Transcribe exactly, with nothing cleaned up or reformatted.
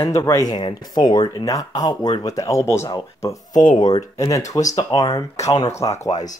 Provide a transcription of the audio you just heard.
the right hand forward and not outward with the elbows out, but forward, and then twist the arm counterclockwise.